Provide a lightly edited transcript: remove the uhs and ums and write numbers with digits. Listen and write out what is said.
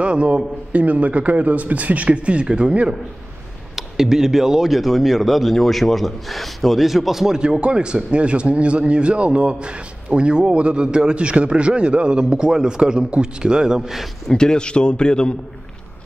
Да, но именно какая-то специфическая физика этого мира или биология этого мира, да, для него очень важна. Вот, если вы посмотрите его комиксы, я сейчас не взял, но у него вот это эротическое напряжение, да, оно там буквально в каждом кустике, да, и там интересно, что он при этом